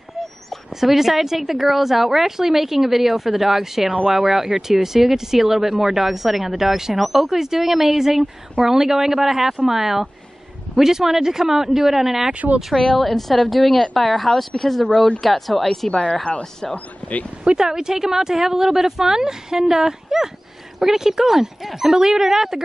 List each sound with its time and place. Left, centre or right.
0.7 s speech: centre
12.7 s speech: centre
15.9 s speech: left
17.6 s speech: centre
21.9 s speech: centre